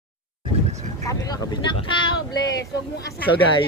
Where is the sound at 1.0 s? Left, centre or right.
Left.